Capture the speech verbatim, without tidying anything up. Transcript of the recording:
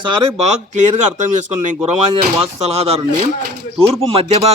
సారి బాగా క్లియర్గా అర్థం చేసుకుని, నేను గురవాంజలి వాస్తు సలహాదారుని. తూర్పు మధ్య భాగం.